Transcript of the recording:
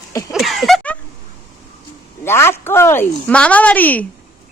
রাত কই? মামা বাড়ি।